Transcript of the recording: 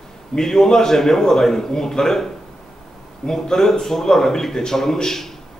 Milyonlarca memur adayının umutları sorularla birlikte çalınmış.